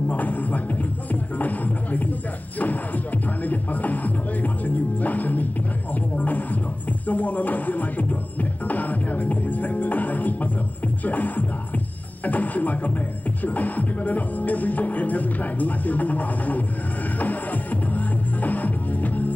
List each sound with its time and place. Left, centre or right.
0.1 s music: left
1.4 s speech: left
3.4 s music: left
6.1 s a sound: left
7.1 s music: left